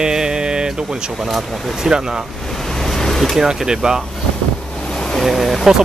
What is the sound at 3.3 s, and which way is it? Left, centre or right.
Speech, centre.